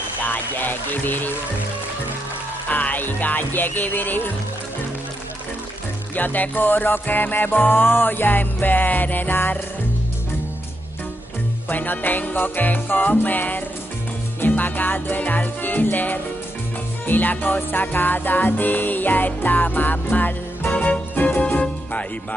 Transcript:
Galleguibiri, ay galleguibiri, yo te juro que me voy a envenenar, pues no tengo que comer, ni he pagado el alquiler, y la cosa cada día está más mal. Ay.